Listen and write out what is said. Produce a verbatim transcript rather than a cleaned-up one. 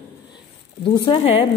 दूसरा है।